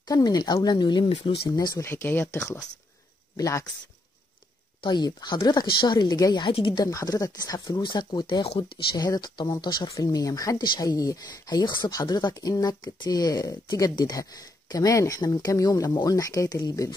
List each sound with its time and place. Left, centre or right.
0.0 s speech: left
0.7 s speech: left
1.8 s speech: left
3.3 s speech: left
4.8 s speech: left
6.4 s speech: left
6.8 s speech: left
7.8 s speech: left
8.9 s speech: left
9.8 s speech: left